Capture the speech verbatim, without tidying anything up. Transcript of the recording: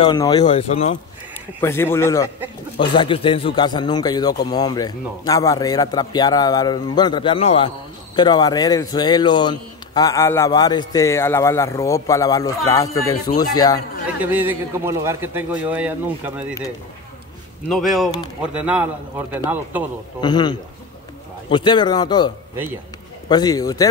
No, hijo, eso no. Pues sí, Bululo. O sea que usted en su casa nunca ayudó como hombre. No. A barrer, a trapear, a dar... Bueno, trapear no va. Pero a barrer el suelo, a, a lavar este, a lavar la ropa, a lavar los trastos que ensucia. Es que mire que como el hogar que tengo yo, ella nunca me dice, no veo ordenado, ordenado todo, toda uh-huh. la vida. ¿Usted ve ordenado todo? Ella. Pues sí, usted.